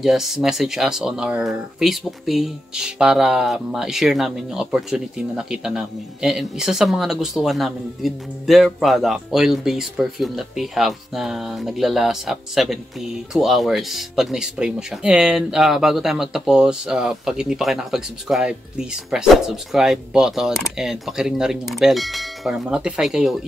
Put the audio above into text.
Just message us on our Facebook page para ma-share namin yung opportunity na nakita namin. And isa sa mga nagustuhan namin with their product, oil-based perfume that they have na naglalast up 72 hours pag na-spray mo siya. And bago tayo magtapos, pag hindi pa kayo nakapag-subscribe, please press that subscribe button and pakiring na rin yung bell para ma-notify kayo.